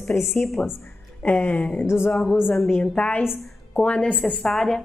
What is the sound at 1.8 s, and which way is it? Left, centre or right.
Speech, left.